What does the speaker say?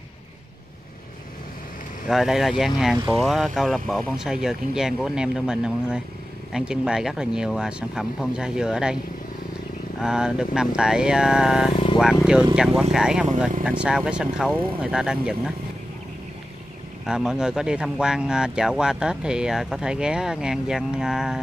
Rồi đây là gian hàng của câu lạc bộ bonsai dừa Kiên Giang của anh em tụi mình nè mọi người. Đang trưng bày rất là nhiều sản phẩm bonsai dừa ở đây. Được nằm tại quảng trường Trần Quang Khải nha mọi người, đằng sau cái sân khấu người ta đang dựng á. Mọi người có đi tham quan chợ qua Tết thì có thể ghé ngang gian.